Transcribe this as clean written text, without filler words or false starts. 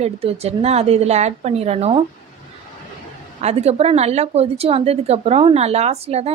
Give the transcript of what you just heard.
எடுத்து வச்சுருந்தேன், அதை இதில் ஆட் பண்ணிடணும். அதுக்கப்புறம் நல்லா கொதித்து வந்ததுக்கப்புறம் நான் லாஸ்ட்டில் தான்.